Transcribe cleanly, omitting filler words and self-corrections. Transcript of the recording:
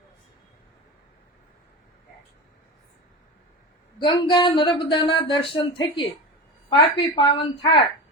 ગંગા નર્મદાના દર્શન થકી પાપી પાવન થાય.